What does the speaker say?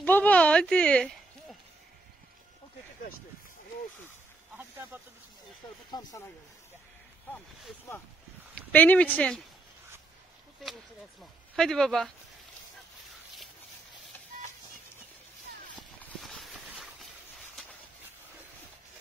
Baba hadi. O kötü kaçtı. Ama olsun. Aha bir tane patladı şimdi. Gençler bu tam sana göre. Tam Esma. Benim için. Bu senin için Esma. Hadi baba.